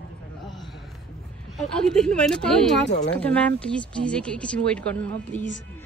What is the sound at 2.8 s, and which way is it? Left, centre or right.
Speech, left.